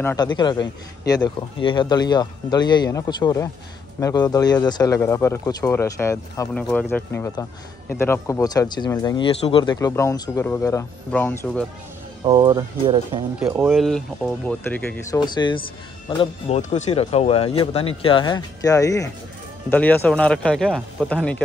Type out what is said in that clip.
आटा दिख रहा है कहीं? ये देखो, ये है दलिया, दलिया ही है ना, कुछ और है? मेरे को तो दलिया जैसा लग रहा है, पर कुछ और है शायद, अपने को एग्जैक्ट नहीं पता। इधर आपको बहुत सारी चीज़ मिल जाएंगी। ये शुगर देख लो, ब्राउन शुगर वगैरह, ब्राउन शुगर। और ये रखे हैं इनके ऑयल और बहुत तरीके की सॉसेस, मतलब बहुत कुछ ही रखा हुआ है। ये पता नहीं क्या है, क्या है ये, दलिया सा बना रखा है क्या, पता नहीं क्या।